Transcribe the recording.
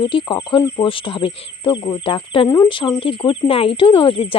ভিডিওটি কখন পোস্ট হবে। তো গুড আফটারনুন, সঙ্গে গুড নাইটও তোমাদের।